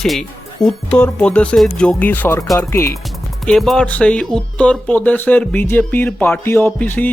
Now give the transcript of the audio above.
উত্তরপ্রদেশের যোগী সরকারকে। এবার সেই উত্তরপ্রদেশের বিজেপির পার্টি অফিসেই।